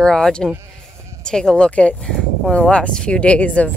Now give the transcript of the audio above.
Garage and take a look at one of the last few days of